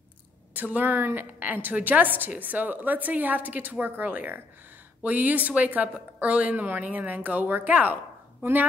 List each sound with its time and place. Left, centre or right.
0.6 s a woman's voice: right